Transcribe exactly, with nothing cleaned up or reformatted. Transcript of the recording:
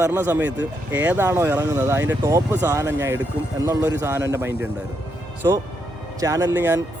വരുന്ന സമയത്ത് ഏതാണോ ഇറങ്ങുന്നത് അതിന്റെ ടോപ്പ് സാധനം ഞാൻ എടുക്കും എന്നുള്ളൊരു സാധനം എന്റെ മൈൻഡിൽ ഉണ്ടായിരുന്നു. സോ ചാനലിൽ ഞാൻ.